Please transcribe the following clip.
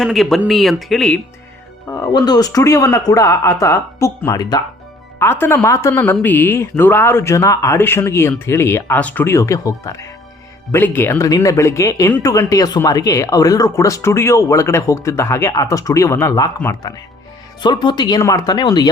ಬನ್ನಿ ಅಂತ ಹೇಳಿ ಒಂದು ಸ್ಟುಡಿಯೋವನ್ನು ಕೂಡ ಆತ ಬುಕ್ ಮಾಡಿದ್ದ. ಆತನ ಮಾತನ್ನು ನಂಬಿ ನೂರಾರು ಜನ ಆಡಿಷನ್ಗೆ ಅಂತ ಹೇಳಿ ಆ ಸ್ಟುಡಿಯೋಗೆ ಹೋಗ್ತಾರೆ. ಬೆಳಿಗ್ಗೆ, ಅಂದರೆ ನಿನ್ನೆ ಬೆಳಿಗ್ಗೆ 8 ಗಂಟೆಯ ಸುಮಾರಿಗೆ ಅವರೆಲ್ಲರೂ ಕೂಡ ಸ್ಟುಡಿಯೋ ಒಳಗಡೆ ಹೋಗ್ತಿದ್ದ ಹಾಗೆ ಆತ ಸ್ಟುಡಿಯೋವನ್ನು ಲಾಕ್ ಮಾಡ್ತಾನೆ. ಸ್ವಲ್ಪ ಹೊತ್ತಿಗೆ ಏನು ಮಾಡ್ತಾನೆ, ಒಂದು